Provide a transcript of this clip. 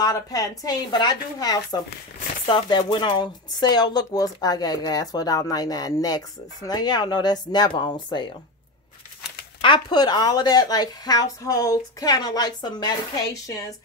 Lot of Pantene, but I do have some stuff that went on sale. Look what I got, guys, for $1.99 Nexxus. Now y'all know that's never on sale. I put all of that, like households, kind of like some medications.